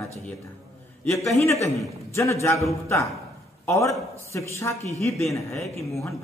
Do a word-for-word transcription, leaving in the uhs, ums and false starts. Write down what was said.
चाहिए था। ये कहीं ना कहीं जन जागरूकता और शिक्षा की ही then है कि मोहन।